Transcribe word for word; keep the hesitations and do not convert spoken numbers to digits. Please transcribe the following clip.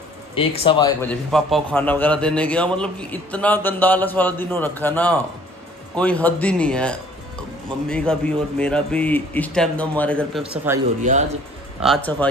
एक सवा एक बजे फिर पापा को खाना वगैरह देने गया। मतलब कि इतना गंदा आलस वाला दिन हो रखा है ना, कोई हद ही नहीं है। मम्मी का भी और मेरा भी। इस टाइम तो हमारे घर पे अब सफाई हो रही है, आज आज सफाई।